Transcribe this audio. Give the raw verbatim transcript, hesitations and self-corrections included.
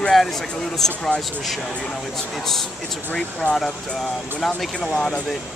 Rad is like a little surprise of the show. You know, it's it's it's a great product. Um, we're not making a lot of it.